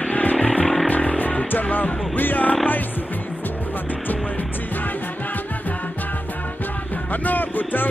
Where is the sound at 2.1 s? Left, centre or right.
Left.